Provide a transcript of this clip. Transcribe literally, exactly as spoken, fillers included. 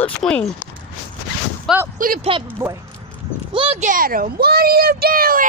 Screen. Well, look at Pepper Boy. Look at him. What are you doing?